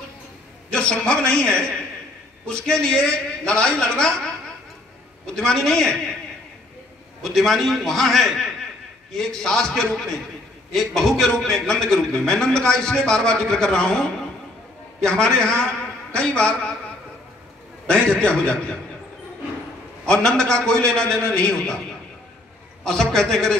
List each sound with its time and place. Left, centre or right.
0.7 s a man's voice: centre
5.2 s a man's voice: centre
7.2 s a man's voice: centre
17.8 s a man's voice: centre
20.1 s a man's voice: centre
22.8 s a man's voice: centre